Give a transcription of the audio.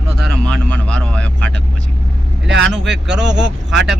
તારે માંડ માંડ વારો આવ્યો ફાટક પછી. એટલે આનું કંઈક કરો કોક ફાટક.